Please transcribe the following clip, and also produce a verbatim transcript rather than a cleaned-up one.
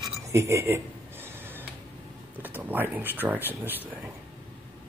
Look at the lightning strikes in this thing.